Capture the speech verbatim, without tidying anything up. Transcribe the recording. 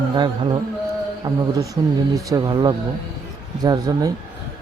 গায় ভালো, আপনাদের শুনলে নিশ্চয় ভালো লাগবো, যার জন্যই।